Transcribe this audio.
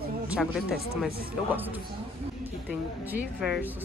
O Thiago detesta, mas eu gosto. E tem diversos.